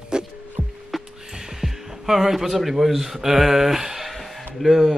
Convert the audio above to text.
Alright, what's up les boys? Là,